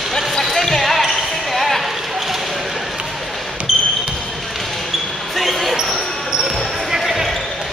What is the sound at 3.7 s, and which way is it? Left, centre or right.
Basketball bounce, centre.